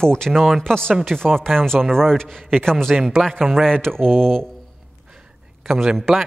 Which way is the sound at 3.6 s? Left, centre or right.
Centre.